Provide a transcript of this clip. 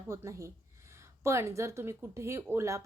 होत नाही. पण जर तुम्ही कुठेही ओला.